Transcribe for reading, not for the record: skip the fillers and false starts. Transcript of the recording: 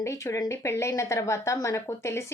చూడండి, పెళ్ళైన తర్వాత మనకు తెలిసి.